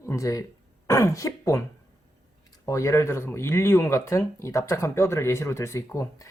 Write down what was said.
이제 hip bone, 예를 들어서 뭐 ilium 같은 이 납작한 뼈들을 예시로 들 수 있고.